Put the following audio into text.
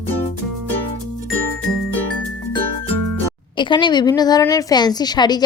এখানে বিভিন্ন ধরনের ফ্যান্সি শাড়ি।